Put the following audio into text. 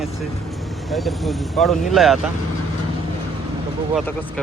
काहीतरी तो काढून नेलाय आता. आता बघू आता कसं काय.